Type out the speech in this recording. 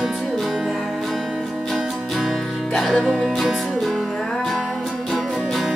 Do that. Gotta love it when you do that.